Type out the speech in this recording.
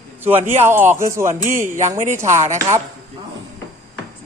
ส่วนที่เอาออกคือส่วนที่ยังไม่ได้ฉากนะครับ